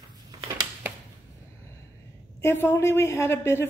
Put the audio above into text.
If only we had a bit of